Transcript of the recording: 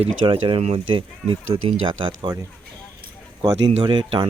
ফেরি চলাচলের মধ্যে নিত্যদিন যাতায়াত করে। কদিন ধরে টানা।